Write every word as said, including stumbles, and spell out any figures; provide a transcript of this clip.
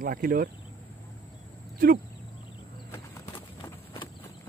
Lagi lur. Celup.